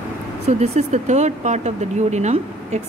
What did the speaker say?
So this is the third part of the duodenum.